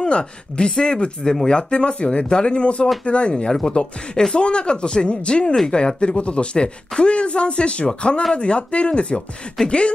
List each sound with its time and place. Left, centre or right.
0.0 s speech: left